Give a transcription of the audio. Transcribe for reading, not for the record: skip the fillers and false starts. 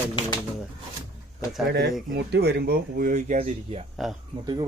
അരിഞ്ഞു വീഴുന്നത്. ചാക്കിലേക്ക്. മുട്ടി വരുമ്പോൾ ഉപയോഗിക്കാതിരിക്കുക. മുട്ടിക്ക്.